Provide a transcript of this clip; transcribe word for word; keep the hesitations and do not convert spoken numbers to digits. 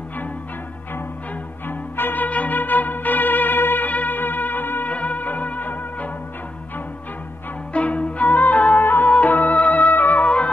(no speech)